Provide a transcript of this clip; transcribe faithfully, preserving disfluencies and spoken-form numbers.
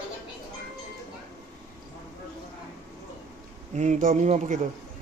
হুম, দাও মিমাপুকে দাও।